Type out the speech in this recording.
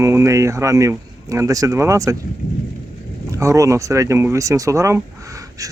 У неї грамів 10-12, грона в середньому 800 грам.